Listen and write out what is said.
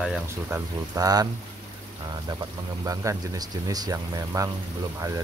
Yang sultan-sultan dapat mengembangkan jenis-jenis yang memang belum ada.